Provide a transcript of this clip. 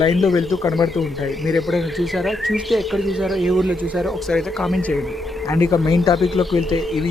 లైన్లో వెళ్తూ కనబడుతూ ఉంటాయి. మీరు ఎప్పుడైనా చూసారా? చూస్తే ఎక్కడ చూసారో, ఏ ఊర్లో చూసారో ఒకసారి అయితే కామెంట్ చేయండి. అండ్ ఇక మెయిన్ టాపిక్లోకి వెళ్తే ఇవి.